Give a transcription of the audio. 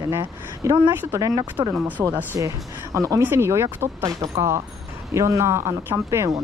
でね、いろんな人と連絡取るのもそうだし、お店に予約取ったりとか、いろんなキャンペーンを。